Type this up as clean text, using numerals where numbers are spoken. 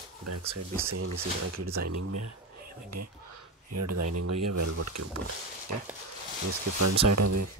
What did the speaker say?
Back side भी same इसी तरह की डिज़ाइनिंग में है। ये देखें, ये डिज़ाइनिंग हुई है वेलवेट के ऊपर, ठीक है। इसकी फ्रंट साइड हो गई।